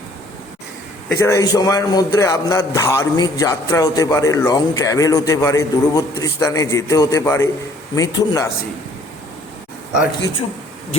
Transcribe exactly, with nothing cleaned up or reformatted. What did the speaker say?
এছাড়া এই সময়ের মধ্যে আপনার ধার্মিক যাত্রা হতে পারে, লং ট্র্যাভেল হতে পারে, দূরবর্তী স্থানে যেতে হতে পারে মিথুন রাশি। আর কিছু।